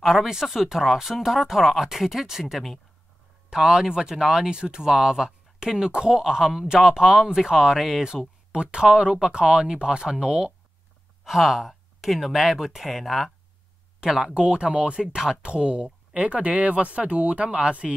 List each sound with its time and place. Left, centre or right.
0.0 s speech: centre
8.8 s speech: right
11.2 s speech: centre
14.0 s speech: centre
15.0 s speech: centre
15.4 s speech: right